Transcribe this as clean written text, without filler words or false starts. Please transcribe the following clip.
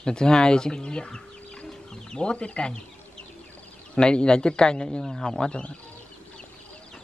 Lần thứ hai đi chứ. Kinh nghiệm. Bố tiết canh. Này định đánh tiết canh đấy nhưng mà hỏng mất rồi.